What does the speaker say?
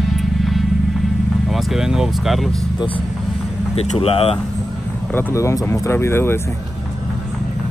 Nomás que vengo a buscarlos. Entonces, qué chulada. Al rato les vamos a mostrar video de ese.